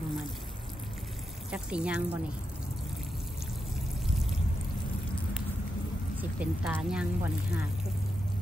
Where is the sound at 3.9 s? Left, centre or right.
Centre.